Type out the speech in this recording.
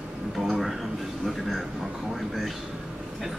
Bored. I'm just looking at my Coinbase.